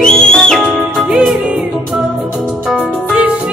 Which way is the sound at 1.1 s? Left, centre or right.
Centre.